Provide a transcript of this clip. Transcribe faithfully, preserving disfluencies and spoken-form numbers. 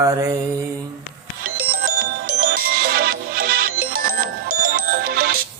રે.